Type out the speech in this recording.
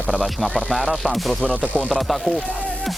Передача на партнера. Шанс розвинути контратаку.